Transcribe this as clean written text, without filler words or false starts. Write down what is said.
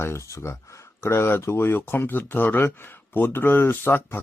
바이오스가. 그래가지고 이 컴퓨터를 보드를 싹.